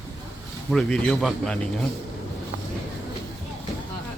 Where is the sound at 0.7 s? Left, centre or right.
Centre.